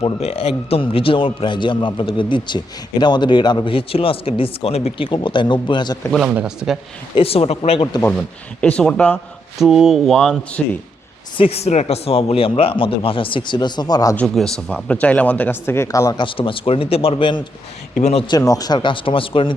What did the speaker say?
পড়বে। একদম রিজনেবল প্রাইজে আমরা আপনাদেরকে দিচ্ছি। এটা আমাদের রেট আরও বেশি ছিল, আজকে ডিসকাউন্টে বিক্রি করবো, তাই 90,000 টাকা হলে আমাদের কাছ থেকে এই সোফাটা ক্রয় করতে পারবেন। এই সোফাটা 213 6 সিটের একটা সোফা বলি আমরা, আমাদের ভাষা 6 সিটের সোফা, রাজকীয় সোফা। আপনি চাইলে আমাদের কাছ থেকে কালার কাস্টমাইজ করে নিতে পারবেন, ইভেন হচ্ছে নকশার কাস্টমাইজ করে নিতে।